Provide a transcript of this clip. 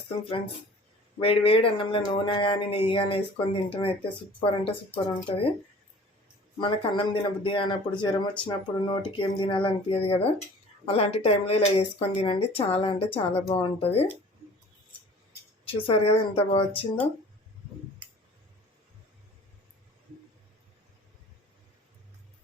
Friends, వేడి వేడి అన్నంలో నూనె కానీ నెయ్యి కానీ వేసుకొని తింటేనైతే సూపర్ అంటే సూపర్ ఉంటుంది. మనకు అన్నం తినబుద్ధి కానప్పుడు, జ్వరం వచ్చినప్పుడు నోటికి ఏం తినాలనిపించదు కదా, అలాంటి టైంలో ఇలా వేసుకొని తినండి, చాలా అంటే చాలా బాగుంటుంది. చూసారు కదా ఎంత బాగా వచ్చిందో.